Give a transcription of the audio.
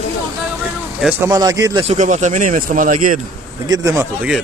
יש לך מה להגיד לשוק ארבעת המינים? יש לך מה להגיד? תגיד איזה משהו, תגיד.